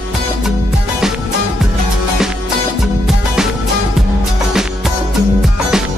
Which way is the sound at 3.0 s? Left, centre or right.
Centre.